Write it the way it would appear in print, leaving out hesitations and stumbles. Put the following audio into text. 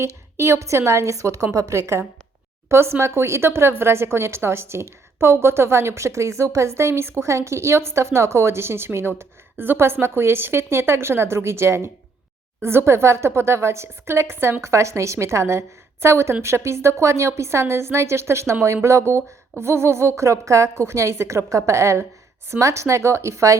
i opcjonalnie słodką paprykę. Posmakuj i dopraw w razie konieczności. Po ugotowaniu przykryj zupę, zdejmij z kuchenki i odstaw na około 10 minut. Zupa smakuje świetnie także na drugi dzień. Zupę warto podawać z kleksem kwaśnej śmietany. Cały ten przepis dokładnie opisany znajdziesz też na moim blogu www.kuchniaizy.pl. Smacznego i fajnego.